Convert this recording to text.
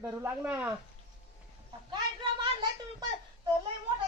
धरू लाग ना. काय ड्रम आणलाय तुम्ही पण लय मोठा.